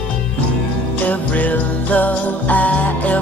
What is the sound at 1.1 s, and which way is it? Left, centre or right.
Jingle bell, left.